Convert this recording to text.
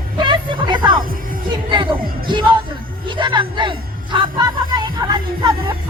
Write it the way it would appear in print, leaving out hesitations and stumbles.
페이스북에서 김제동, 김어준, 이재명 등 좌파 성향이 강한 인사들을.